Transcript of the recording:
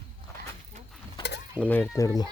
இந்த மாதிரி எடுத்து எடுமா.